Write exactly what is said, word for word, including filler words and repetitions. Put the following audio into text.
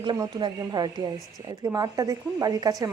দেখলাম নতুন একজন ভাড়াটিয়া এসেছে। আজকে মাঠটা দেখুন, বাড়ির কাছে।